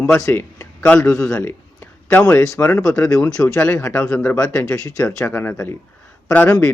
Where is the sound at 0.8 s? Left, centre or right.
Centre.